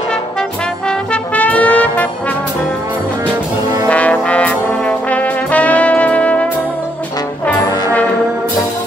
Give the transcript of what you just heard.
(no speech)